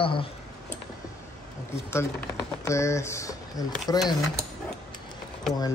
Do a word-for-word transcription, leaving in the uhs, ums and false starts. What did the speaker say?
Aquí está el, este es el freno con el